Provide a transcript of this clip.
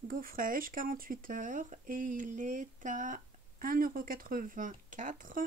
Go Fresh, 48 heures, et il est à 1,84 €.